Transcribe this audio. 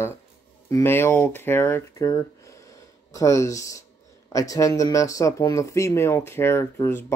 Male character, because I tend to mess up on the female characters.